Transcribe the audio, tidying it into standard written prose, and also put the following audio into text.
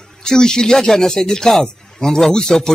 Tsi wishiliya djana Said El-Kadhi, wandru wahusa.